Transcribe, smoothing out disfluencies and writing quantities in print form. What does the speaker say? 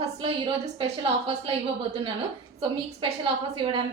లో ఈరోజు స్పెషల్ ఆఫర్స్లో ఇవ్వబోతున్నాను. సో మీకు స్పెషల్ ఆఫర్స్ ఇవ్వడానికి.